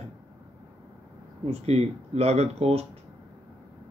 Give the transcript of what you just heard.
उसकी लागत कॉस्ट।